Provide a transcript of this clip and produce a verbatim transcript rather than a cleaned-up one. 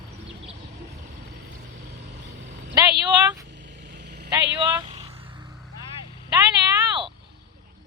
ได้อยู่ ได้อยู่ ได้แล้ว